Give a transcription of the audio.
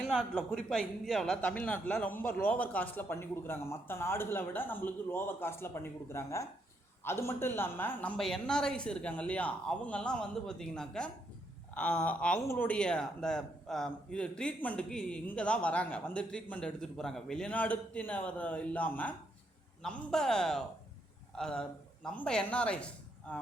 தமிழ்நாட்டில், குறிப்பாக இந்தியாவில் தமிழ்நாட்டில் ரொம்ப லோவர் காஸ்ட்டில் பண்ணி கொடுக்குறாங்க. மற்ற நாடுகளை விட நம்மளுக்கு லோவர் காஸ்ட்டில் பண்ணி கொடுக்குறாங்க. அது மட்டும் இல்லாமல் நம்ம என்ஆர்ஐஸ் இருக்காங்க இல்லையா, அவங்கெல்லாம் வந்து பார்த்திங்கனாக்கா அவங்களுடைய அந்த இது ட்ரீட்மெண்ட்டுக்கு இங்கே தான் வராங்க, வந்து ட்ரீட்மெண்ட் எடுத்துகிட்டு போகிறாங்க. வெளிநாடுத்தினர் இல்லாமல் நம்ம என்ஆர்ஐஸ்.